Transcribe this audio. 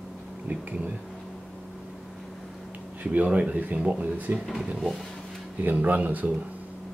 Leaking there. Should be alright. He can walk, you see? He can walk. He can run also.